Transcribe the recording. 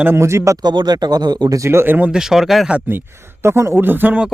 মানে মুজিববাদ কবর একটা কথা উঠেছিল, এর মধ্যে সরকারের হাত নেই। তখন ঊর্ধ্বতন।